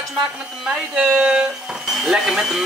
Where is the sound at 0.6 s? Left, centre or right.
Centre.